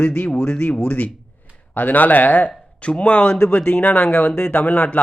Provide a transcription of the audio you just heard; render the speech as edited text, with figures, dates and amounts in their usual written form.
உறுதி உறுதி உறுதி. அதனால் சும்மா வந்து பார்த்திங்கன்னா நாங்கள் வந்து தமிழ்நாட்டில்.